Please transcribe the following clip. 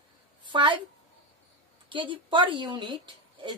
5 kg per unit.